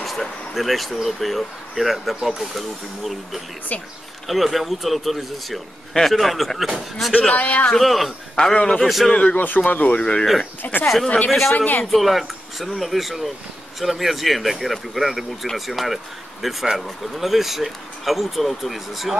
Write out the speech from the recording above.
Dell'est europeo, era da poco caduto il muro di Berlino. Sì. Allora abbiamo avuto l'autorizzazione. Se no, Non ce l'avevamo. Avevano sostituito i consumatori praticamente. Certo, se non avessero avuto se la mia azienda, che era la più grande multinazionale del farmaco, non avesse avuto l'autorizzazione,